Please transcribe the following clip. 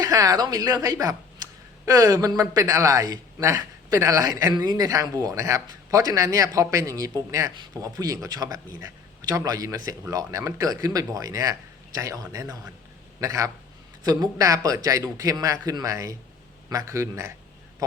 ฮาต้องมีเรื่องให้แบบ มันเป็นอะไรนะเป็นอะไรอันนี้ในทางบวกนะครับเพราะฉะนั้นเนี่ยพอเป็นอย่างนี้ปุ๊บเนี่ยผมว่าผู้หญิงก็ชอบแบบนี้นะเขาชอบรอยยิ้มและเสียงหัวเราะนะมันเกิดขึ้นบ่อยๆเนี่ยใจอ่อนแน่นอนนะครับส่วนมุกดาเปิดใจดูเข้มมากขึ้นไหม มากขึ้นนะเพราะ